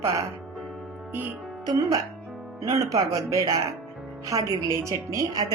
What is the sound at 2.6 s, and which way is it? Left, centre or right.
Speech, right.